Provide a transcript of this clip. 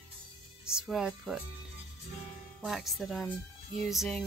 This is where I put wax that I'm using.